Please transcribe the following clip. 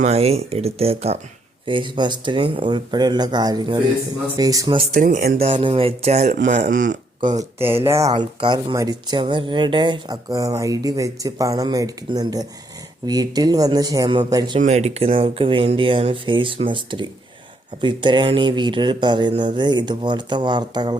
എടുത്തേക്കാം. Face mustering ഉൾപ്പെടെയുള്ള കാര്യങ്ങൾ. ഫേസ് മസ്റ്ററിങ് എന്താണെന്ന് വെച്ചാൽ ചില ആൾക്കാർ മരിച്ചവരുടെ ID വെച്ച് പണം മേടിക്കുന്നുണ്ട്. വീട്ടിൽ വന്ന് ക്ഷേമ പെൻഷൻ മേടിക്കുന്നവർക്ക് വേണ്ടിയാണ് ഫേസ് മസ്റ്ററിങ്. അപ്പോൾ ഇത്രയാണ് ഈ വീഡിയോയിൽ പറയുന്നത്. ഇതുപോലത്തെ വാർത്തകൾ.